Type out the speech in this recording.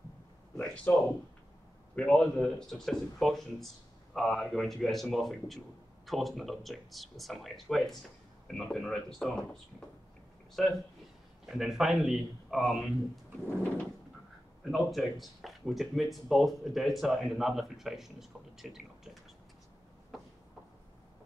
like so, where all the successive quotients are going to be isomorphic to cosinor objects with some highest weights. I'm not going to write this down because you can think for yourself. And then finally, an object which admits both a delta and a nabla filtration is called a tilting object.